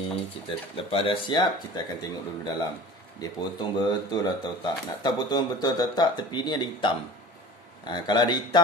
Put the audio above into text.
Kita lepas dah siap, kita akan tengok dulu dalam. Dia potong betul atau tak. Nak tahu potong betul atau tak, tepi ni ada hitam. Kalau ada hitam.